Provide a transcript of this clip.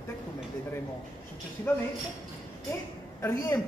Come vedremo successivamente, e riempio.